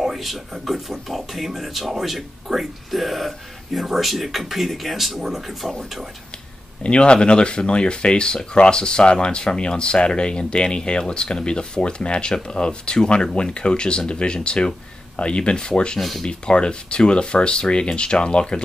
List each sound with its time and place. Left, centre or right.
0.0 s speech: centre
6.8 s speech: left
16.0 s speech: centre
16.3 s speech: left